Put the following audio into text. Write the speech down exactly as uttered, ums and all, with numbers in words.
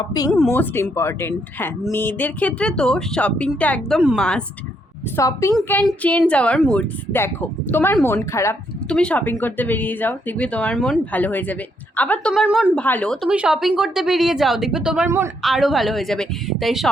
Shopping most important. হ্যাঁ, মেয়েদের ক্ষেত্রে তো শপিংটা একদম must. Shopping can change our moods. দেখো, তোমার মন খারাপ, তুমি শপিং করতে বেরিয়ে যাও, দেখবে তোমার মন ভালো হয়ে যাবে। আবার তোমার মন ভালো, তুমি শপিং করতে বেরিয়ে যাও, দেখবে তোমার মন আরও ভালো হয়ে যাবে। তাই।